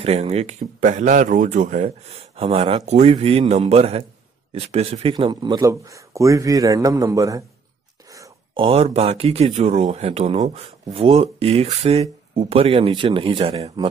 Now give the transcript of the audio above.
रहे होंगे कि पहला रो जो है हमारा कोई भी नंबर है, स्पेसिफिक मतलब कोई भी रैंडम नंबर है, और बाकी के जो रो हैं दोनों वो एक से ऊपर या नीचे नहीं जा रहे हैं।